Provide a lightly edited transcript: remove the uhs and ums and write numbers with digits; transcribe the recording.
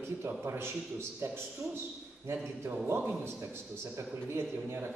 Kito parašytus tekstus, netgi teologinius tekstus, apie Kulvietį jau nėra.